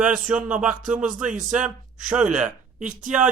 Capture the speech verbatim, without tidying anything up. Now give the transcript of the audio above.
Versiyonuna baktığımızda ise şöyle: İhtiyacı.